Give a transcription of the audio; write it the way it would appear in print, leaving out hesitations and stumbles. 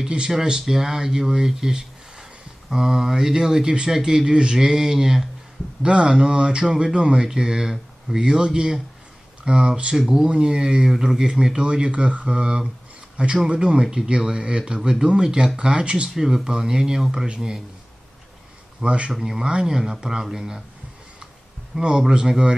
И растягиваетесь, и делаете всякие движения. Да, но о чем вы думаете в йоге, в цигуне и в других методиках? О чем вы думаете, делая это? Вы думаете о качестве выполнения упражнений. Ваше внимание направлено, ну, образно говоря,